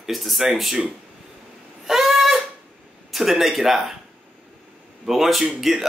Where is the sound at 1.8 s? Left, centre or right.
Centre.